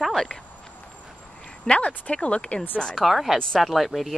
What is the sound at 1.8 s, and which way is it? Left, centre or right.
Speech, left.